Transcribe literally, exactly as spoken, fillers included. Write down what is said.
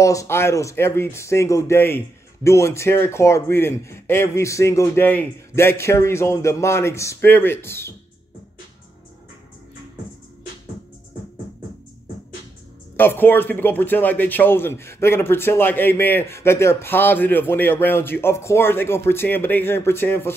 False idols every single day, doing tarot card reading every single day. That carries on demonic spirits. Of course, people gonna pretend like they chosen. They're gonna pretend like, amen, that they're positive when they're around you. Of course, they're gonna pretend, but they can't pretend for